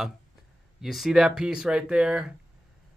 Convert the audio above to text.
You see that piece right there?